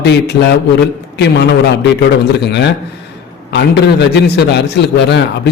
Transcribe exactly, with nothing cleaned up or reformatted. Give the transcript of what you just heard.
அப்டேட்டில் ஒரு முக்கியமான ஒரு அப்டேட்டோட வந்திருக்குங்க. அன்று ரஜினி சார் அரசியலுக்கு வரேன் அப்படின்னு.